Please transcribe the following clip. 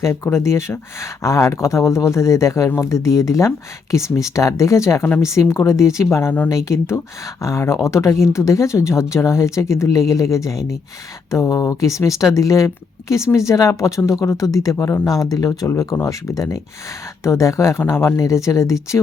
করে দিয়ে এসো। আর কথা বলতে বলতে দেখো এর মধ্যে দিয়ে দিলাম কিশমিশটা। আর দেখেছো এখন আমি সিম করে দিয়েছি, বাড়ানো নেই কিন্তু। আর অতটা কিন্তু দেখেছো ঝরঝরা হয়েছে, কিন্তু লেগে লেগে যায়নি। তো কিশমিশটা দিলে, কিশমিশ যারা পছন্দ করো তো দিতে পারো, না দিলেও চলবে, কোনো অসুবিধা নেই। তো দেখো এখন আবার নেড়ে চেড়ে দিচ্ছি।